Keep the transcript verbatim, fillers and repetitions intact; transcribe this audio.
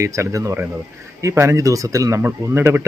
ഈ ചലഞ്ച് എന്ന് പറയുന്നത്. ഈ പതിനഞ്ച് ദിവസത്തിൽ നമ്മൾ ഒന്നിടവിട്ട്.